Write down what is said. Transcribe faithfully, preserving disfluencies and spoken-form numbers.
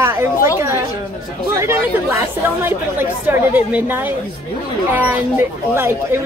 It was like a, well, I don't know if it lasted all night, but it like started at midnight, and like it.